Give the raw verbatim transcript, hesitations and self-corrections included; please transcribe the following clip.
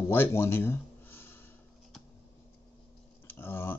White one here. Uh,